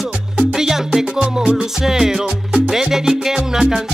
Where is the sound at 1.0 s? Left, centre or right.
Right.